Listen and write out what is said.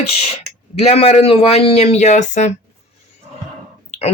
Для маринування м'яса.